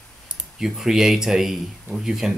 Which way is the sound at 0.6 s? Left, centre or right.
Centre.